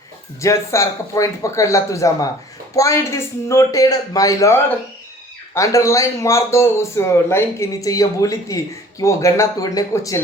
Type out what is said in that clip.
जज सारखा पॉइंट पकडला तुझा मा. Point this noted, my lord. Underline मार दो उस लाइन के नीचे. ये बोली थी कि वो गन्ना तोड़ने को चले.